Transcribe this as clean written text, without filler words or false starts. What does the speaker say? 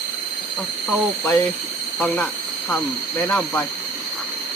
เอาเข้าไปฝั่งน่ะข้ามแม่น้ำไป